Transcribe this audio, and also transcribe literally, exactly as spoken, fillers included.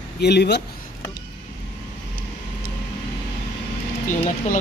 ये लीवर, तो ये नट को।